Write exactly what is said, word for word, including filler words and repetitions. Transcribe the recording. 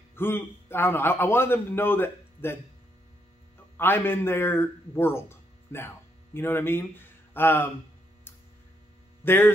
Who, I don't know. I, I wanted them to know that, that I'm in their world now. You know what I mean? Um, there's